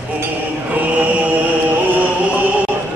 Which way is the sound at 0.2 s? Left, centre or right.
Right.